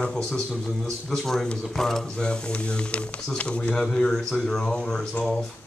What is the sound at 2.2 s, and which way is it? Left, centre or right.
Speech, centre.